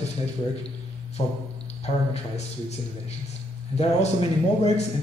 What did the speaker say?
Network for parameterized fluid simulations. And there are also many more works, and